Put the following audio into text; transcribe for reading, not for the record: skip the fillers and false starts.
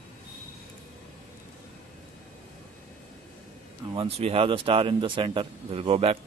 And once we have the star in the center, we'll go back